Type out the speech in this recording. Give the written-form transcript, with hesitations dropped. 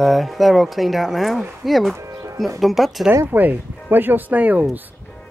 They're all cleaned out now. Yeah, we've not done bad today, have we? Where's your snails?